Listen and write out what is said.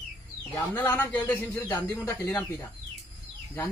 Yamné lanam keldé sim silo jandi munda kelinam pidak.